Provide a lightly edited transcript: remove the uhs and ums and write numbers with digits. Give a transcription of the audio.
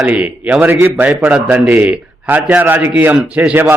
ఎవరికి భయపడద్దండి. హత్య రాజకీయం చేసే.